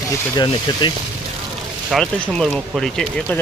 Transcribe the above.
1036. 37 number મગફળી છે. 1000.